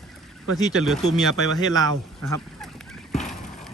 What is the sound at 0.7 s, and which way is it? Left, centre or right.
Speech, centre.